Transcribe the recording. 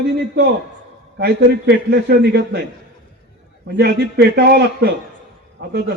कधी निघतो? काहीतरी पेटल्याशिवाय निघत नाही. म्हणजे आधी पेटावं लागतं. आता.